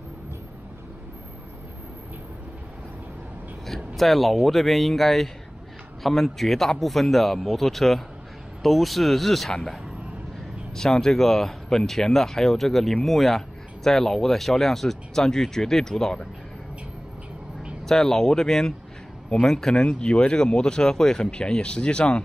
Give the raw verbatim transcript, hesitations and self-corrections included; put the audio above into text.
在老挝这边，应该他们绝大部分的摩托车都是日产的，像这个本田的，还有这个铃木呀，在老挝的销量是占据绝对主导的。在老挝这边，我们可能以为这个摩托车会很便宜，实际上。